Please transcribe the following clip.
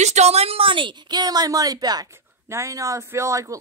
You stole my money! Give me my money back! Now you know I feel like.